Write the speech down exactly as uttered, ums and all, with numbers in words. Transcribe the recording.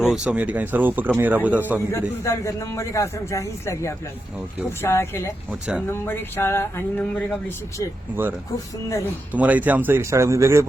स्वामी या ठिकाणी सर्व उपक्रम हे राबवत असतो आम्ही इकडे. इगतपुरी तालुक्यात नंबर एक आश्रमशाळा हीच लागली आपल्याला. खूप ओके, ओके. शाळा केल्या, अच्छा. पण नंबर एक शाळा आणि नंबर एक आपले शिक्षक. बरं खूप सुंदर आहे. तुम्हाला इथे आमचं एक शाळेमध्ये वेगळे.